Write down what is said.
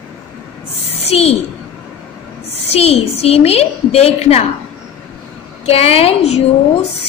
See. See. See mean देखना. Can you